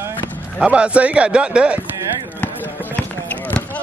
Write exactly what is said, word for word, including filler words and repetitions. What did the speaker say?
I'm about to say he got dunked that.